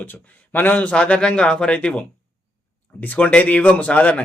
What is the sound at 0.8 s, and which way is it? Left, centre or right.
Speech, left.